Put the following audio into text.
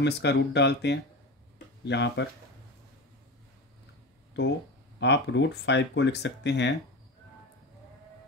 हम इसका रूट डालते हैं यहाँ पर, तो आप √5 को लिख सकते हैं।